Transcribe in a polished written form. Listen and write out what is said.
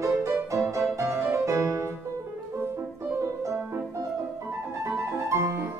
(no speech)